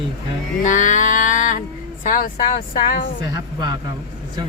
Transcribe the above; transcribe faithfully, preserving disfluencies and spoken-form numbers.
แท้ นานเศร้าเศร้าเศร้า ใส่ฮับบ่าวกับช่อง